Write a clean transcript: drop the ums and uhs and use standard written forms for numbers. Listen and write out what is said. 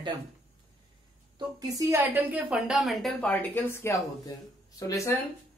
तो किसी एटम के फंडामेंटल पार्टिकल्स क्या होते हैं? So listen.